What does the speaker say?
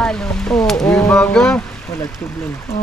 Oo. Di baga? Wala, tubig.